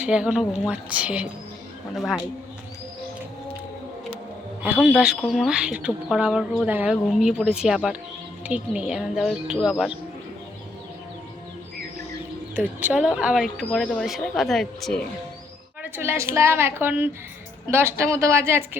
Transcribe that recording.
সে এখনও ঘুমাচ্ছে, মানে ভাই। এখন ব্রাশ করবো না, একটু পর আবার করবো। দেখা যাবে ঘুমিয়ে পড়েছি আবার, ঠিক নেই। এখন যাবো একটু আবার। তো চলো আবার একটু পরে তোমাদের সাথে কথা হচ্ছে। আবার চলে আসলাম, এখন 10টার মতো বাজে। আজকে।